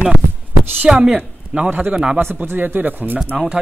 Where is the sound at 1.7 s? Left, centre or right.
Right.